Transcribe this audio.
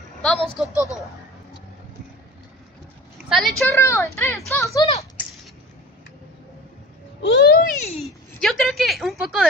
Vamos con todo. ¡Sale chorro! En 3, 2, 1. Uy, yo creo que un poco de